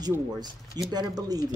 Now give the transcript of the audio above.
Yours. You better believe it.